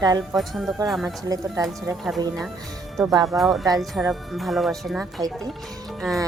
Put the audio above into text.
ডাল পছন্দ করে, আমার ছেলে তো ডাল ছাড়া খাবেই না, তো বাবাও ডাল ছাড়া ভালোবাসে না খাইতে।